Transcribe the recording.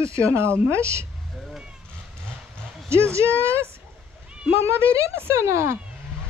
Pozisyon almış. Evet. Cız cız. Mama vereyim mi sana?